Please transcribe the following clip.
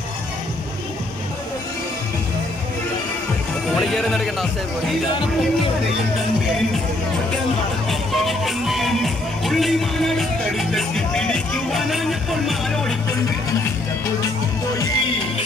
മോളിൽ കയറി നടക്കേണ്ട അവസ്ഥയായി പോയി.